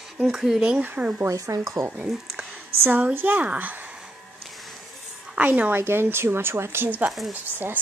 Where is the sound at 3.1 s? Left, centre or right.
Right.